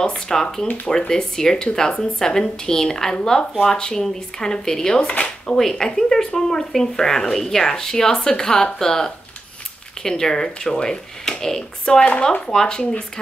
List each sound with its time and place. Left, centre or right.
0.0 s speech: centre
12.0 s speech: left